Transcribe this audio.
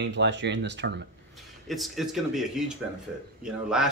Last year in this tournament? It's going to be a huge benefit. You know, last